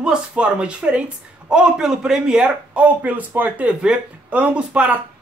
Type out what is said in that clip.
Duas formas diferentes, ou pelo Premiere ou pelo Sport TV, ambos para